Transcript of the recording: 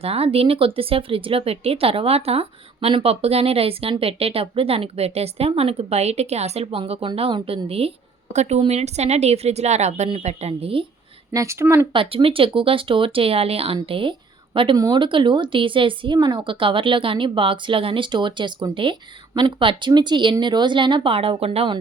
దీన్ని కొద్దిసేపు ఫ్రిడ్జ్లో పెట్టి తర్వాత మనం పప్పు కానీ రైస్ కానీ పెట్టేటప్పుడు దానికి పెట్టేస్తే మనకి బయటకి అసలు పొంగకుండా ఉంటుంది. ఒక 2 మినిట్స్ అయినా డీప్ ఫ్రిడ్జ్లో ఆ రబ్బర్ని పెట్టండి. నెక్స్ట్ మనకు పచ్చిమిర్చి ఎక్కువగా స్టోర్ చేయాలి అంటే వాటి మూడుకలు తీసేసి మనం ఒక కవర్లో కానీ బాక్స్లో కానీ స్టోర్ చేసుకుంటే మనకు పచ్చిమిర్చి ఎన్ని రోజులైనా పాడవకుండా ఉంటుంది.